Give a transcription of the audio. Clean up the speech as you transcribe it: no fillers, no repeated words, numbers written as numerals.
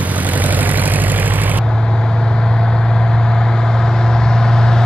(no speech)